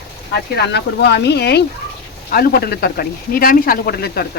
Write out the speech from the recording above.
আজকে রান্না করব আমি এই আলু পটলের তরকারি, নিরামিষ আলু পটলের তরকারি।